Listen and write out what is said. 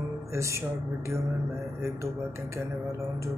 इस short video में मैं एक दो बातें कहने वाला हूँ जो।